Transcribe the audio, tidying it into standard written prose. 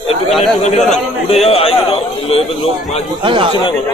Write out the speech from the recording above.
একটুখানি দাদা উঠে যাও, লোক মাছ বিক্রি করছে না।